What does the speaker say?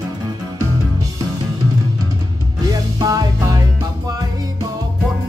เขียนป้ายไปปักไว้บอกคน